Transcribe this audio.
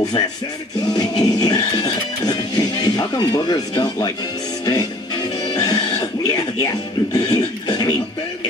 Vests. How come boogers don't, like, stink? Yeah. I mean,